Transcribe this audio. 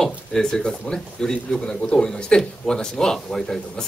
生活もね、より良くなることをお祈りして、お話のは終わりたいと思います。